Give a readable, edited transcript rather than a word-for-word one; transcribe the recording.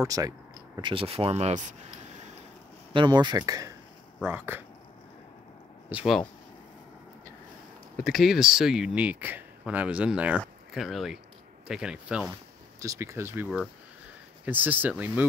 Quartzite, which is a form of metamorphic rock as well. But the cave is so unique. When I was in there, I couldn't really take any film just because we were consistently moving.